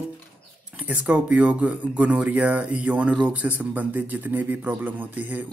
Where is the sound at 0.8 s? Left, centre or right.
Right.